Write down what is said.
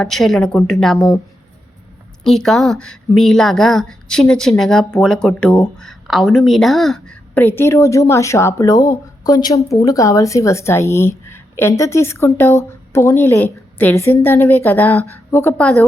చేయాలనుకుంటున్నాము. ఇక మీలాగా చిన్న చిన్నగా పూల కొట్టు. అవును మీనా, ప్రతిరోజు మా షాపులో కొంచెం పూలు కావాల్సి వస్తాయి. ఎంత తీసుకుంటావు? పోనీలే, తెలిసిన దానివే కదా, ఒక 10